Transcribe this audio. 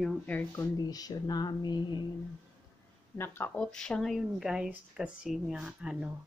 Yung air condition namin. Naka-off siya ngayon, guys, kasi nga ano,